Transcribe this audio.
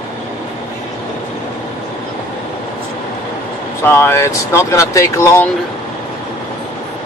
So it's not gonna take long.